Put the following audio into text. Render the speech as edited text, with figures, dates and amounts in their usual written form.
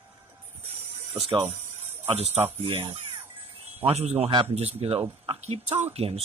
Let's go. I'll just talk to Leanne. Watch what's gonna happen just because I keep talking.